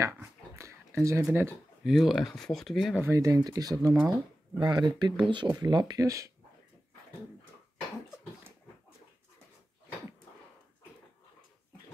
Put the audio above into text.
Ja, en ze hebben net heel erg gevochten weer, waarvan je denkt, is dat normaal? Waren dit pitbulls of lapjes?